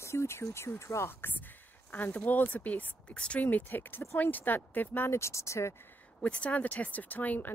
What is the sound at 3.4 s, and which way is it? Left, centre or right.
Speech, left.